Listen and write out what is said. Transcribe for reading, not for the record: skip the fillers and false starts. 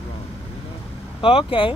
Okay.